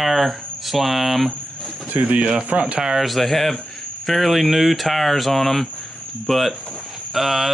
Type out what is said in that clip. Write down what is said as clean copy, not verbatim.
Tire slime to the front tires. They have fairly new tires on them, but